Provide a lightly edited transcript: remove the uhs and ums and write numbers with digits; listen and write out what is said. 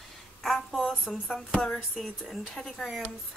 Apple, some sunflower seeds, and Teddy Grahams.